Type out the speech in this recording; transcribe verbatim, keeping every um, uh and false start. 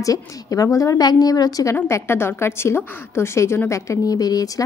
এবার বলতে পারো ব্যাগ নিয়ে বেরোচ্ছে কেন, ব্যাগটা দরকার ছিল, তো সেই জন্য ব্যাগটা নিয়ে বেরিয়েছিলাম।